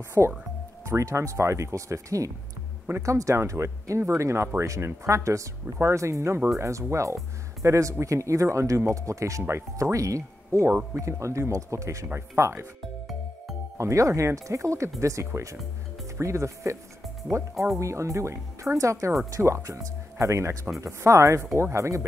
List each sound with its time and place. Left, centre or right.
0.2 s speech: right
13.7 s speech: right
17.7 s speech: right